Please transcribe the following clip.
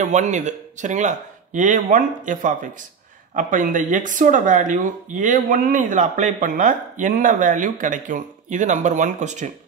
1 இது, சரிங்களா? A1 f of x. அப்போ இந்த எக்ஸோட வேல்யூ a1 இதில் அப்ளை பண்ணால் என்ன வேல்யூ கிடைக்கும்? இது நம்பர் 1 கொஸ்டின்.